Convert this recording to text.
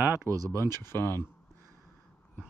That was a bunch of fun.